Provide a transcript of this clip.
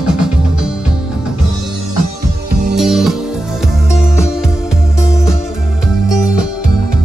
(no speech)